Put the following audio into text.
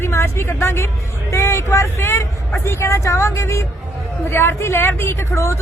مارچ وی کڈھاں گے۔ تے اک وار فیر اسیں کہنا چاہاں گے وی ودیارتھی لہر دی اک کھڑوت۔